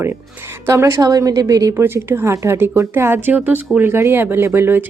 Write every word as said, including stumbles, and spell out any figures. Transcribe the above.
তো আমরা সবাই মিলে বেরিয়ে পড়েছি একটু হাঁটাহাঁটি করতে। আজ যেহেতু স্কুল গাড়ি অ্যাভেলেবেল রয়েছে।